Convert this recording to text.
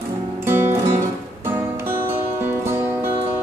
(no speech)